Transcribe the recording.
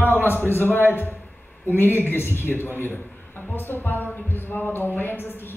Павел нас призывает умереть для стихии этого мира. Апостол Павел ни призовава да умрем за.